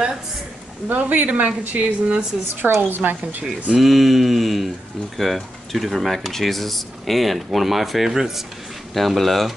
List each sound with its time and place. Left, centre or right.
0.8 s speech: right
3.1 s speech: right
3.7 s speech: centre